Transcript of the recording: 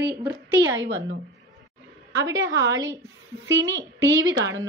വൃത്തിയായി വന്നു. അവിടെ ഹാളിൽ സിനി TV കാണുന്നു.